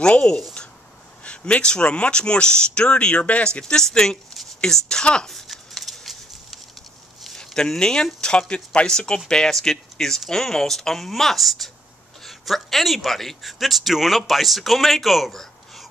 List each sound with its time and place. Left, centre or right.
0.0 s speech: centre
5.3 s a sound: centre
7.2 s a man's voice: centre